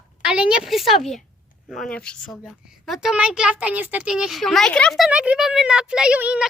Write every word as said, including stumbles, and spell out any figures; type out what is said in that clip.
Ale nie przy sobie. No nie przy sobie. No to Minecrafta niestety nie ściągniemy. Minecrafta nagrywamy na Playu i na